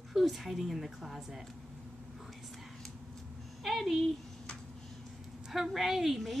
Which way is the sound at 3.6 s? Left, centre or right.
Centre.